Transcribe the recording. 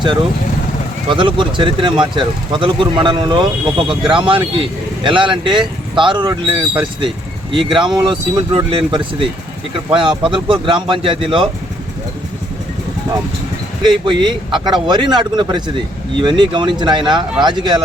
మార్చారు, పొదలకూరు చరిత్రనే మార్చారు. పొదలకూరు మండలంలో ఒక్కొక్క గ్రామానికి వెళ్ళాలంటే తారు రోడ్డు లేని పరిస్థితి, ఈ గ్రామంలో సిమెంట్ రోడ్డు లేని పరిస్థితి. ఇక్కడ పొదలకూరు గ్రామ పంచాయతీలో అయిపోయి అక్కడ వరి నాటుకునే పరిస్థితి. ఇవన్నీ గమనించిన ఆయన రాజకీయాల.